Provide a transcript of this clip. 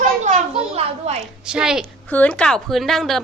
ห้องเราด้วย ใช่พื้นเก่าพื้นดั้งเดิม